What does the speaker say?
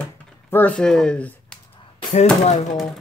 Versus his rival.